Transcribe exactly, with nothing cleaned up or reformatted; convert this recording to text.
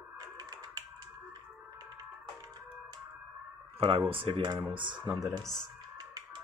But I will save the animals nonetheless.